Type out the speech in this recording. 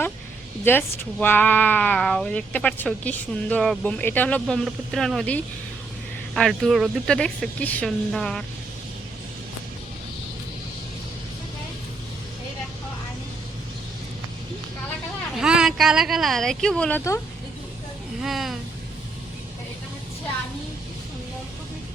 Just wow, দেখতে পাচ্ছ কি সুন্দর। এটা হলো ব্রহ্মপুত্র নদী। আর রোদ্দুরটা দেখছো কি সুন্দর। हाँ, काला काला आ रहा है, क्यों बोला तो? हाँ। এটা হচ্ছে আমি, কি সুন্দর, খুবই।